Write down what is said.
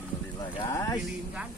Alhamdulillah guys.